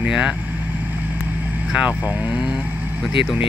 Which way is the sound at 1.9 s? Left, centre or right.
Right.